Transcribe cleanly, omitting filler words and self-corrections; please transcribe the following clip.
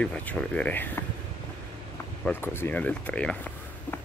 Vi faccio vedere qualcosina del treno.